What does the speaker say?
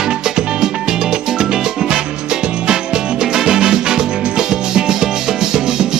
(no speech)